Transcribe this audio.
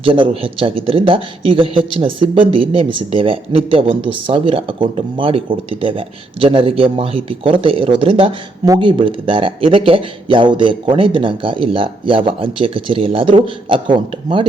ಜನರು ಹೆಚ್ಚಾಗಿದ್ದರಿಂದ ಈಗ ಹೆಚ್ಚಿನ ಸಿಬ್ಬಂದಿ ನೇಮಿಸಿದ್ದೇವೆ. ನಿತ್ಯ 1000 ಅಕೌಂಟ್ ಮಾಡಿಕೊಡುತ್ತಿದ್ದೇವೆ. ಜನರಿಗೆ ಮಾಹಿತಿ ಕೊರತೆ ಇರೋದ್ರಿಂದ ಮುಗಿ ಬೀಳ್ತಿದ್ದಾರೆ. ಇದಕ್ಕೆ ಯಾವುದೇ ಕೊನೆ ದಿನಾಂಕ ಇಲ್ಲ. ಯಾವ ಅಂಚೆ ಕಚೇರಿಯಲ್ಲಾದರೂ ಅಕೌಂಟ್ ಮಾಡಿ.